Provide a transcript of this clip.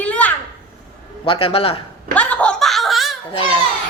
เรื่อง วัดกันบ้าล่ะ วัดกับผมเปล่าฮะ ไม่ใช่ไง